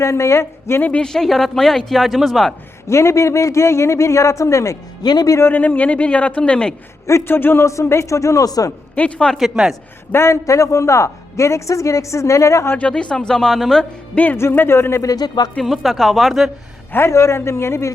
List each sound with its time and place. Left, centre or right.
0.0 s a man's voice: left
0.8 s speech: left
1.0 s speech: centre
2.9 s a man's voice: left
5.4 s speech: left; by 6.7 s centre
7.3 s a man's voice: left
7.6 s a woman's voice: left
9.0 s speech: centre
9.6 s a man's voice: centre
10.1 s a woman's voice: left
12.9 s speech: centre
14.3 s a man's voice: left
15.6 s speech: centre
16.9 s a man's voice: left